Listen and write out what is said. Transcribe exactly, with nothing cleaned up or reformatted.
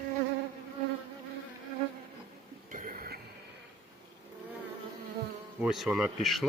Ось вона пішла.